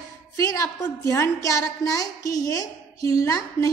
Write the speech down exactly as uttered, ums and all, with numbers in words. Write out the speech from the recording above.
फिर आपको ध्यान क्या रखना है कि ये हिलना नहीं।